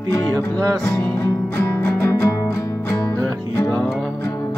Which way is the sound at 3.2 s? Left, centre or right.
Right.